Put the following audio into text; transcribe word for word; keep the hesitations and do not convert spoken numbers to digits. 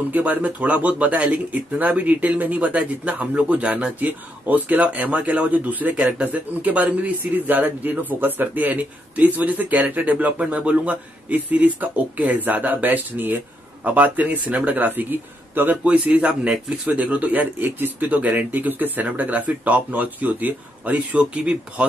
उनके बारे में थोड़ा बहुत बताया, लेकिन इतना भी डिटेल में नहीं बताया जितना हम लोग को जानना चाहिए। और उसके अलावा एमा के अलावा जो दूसरे कैरेक्टर्स है उनके बारे में भी सीरीज ज्यादा डिटेल में फोकस करती है नहीं, तो इस वजह से कैरेक्टर डेवलपमेंट मैं बोलूंगा इस सीरीज का ओके है, ज्यादा बेस्ट नहीं है। अब बात करेंगे सिनेमेटोग्राफी की, तो अगर कोई सीरीज आप नेटफ्लिक्स पे देख रहे हो तो यार एक चीज की तो गारंटी कि उसके cinematography top notch की होती है और इस शो की भी बहुत।